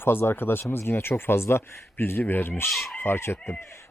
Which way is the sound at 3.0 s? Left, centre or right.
Left.